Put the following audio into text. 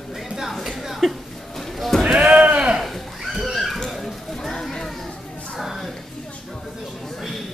Lay him down, lay him down. Yeah! Good, good. Good. Good position.